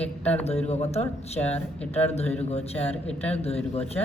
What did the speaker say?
একটার দৈর্ঘ্য কত? 4, এটার দৈর্ঘ্য 4, এটার দৈর্ঘ্য 4।